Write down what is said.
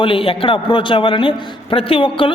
ఎక్కడ అప్రోచ్ అవ్వాలని ప్రతి ఒక్కరు.